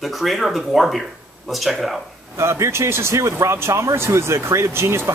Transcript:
The creator of the GWAR Beer. Let's check it out. Beer Chasers here with Rob Chalmers, who is the creative genius behind